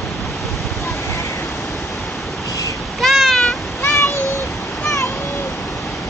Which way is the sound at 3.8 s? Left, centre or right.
Left.